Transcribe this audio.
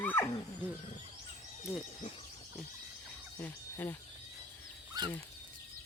ดื้อ ดื้อ นะ นะ นะ